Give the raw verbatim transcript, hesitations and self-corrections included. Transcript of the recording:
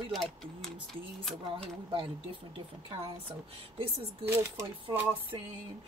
We like to use these around here. We buy the different, different kinds. So this is good for flossing.